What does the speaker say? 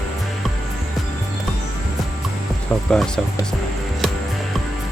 सावकाश सावकाश.